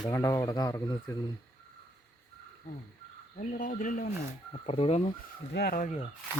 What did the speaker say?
ഇവിടെ കണ്ടോ, അവിടെ കാറൊക്കെ നിർത്തിയിരുന്നു. അല്ലടാ, ഇതിലല്ലേ വന്നത്? അപ്പുറത്തൂടെ വന്നു. ഇത് വേറെ വഴിയോ?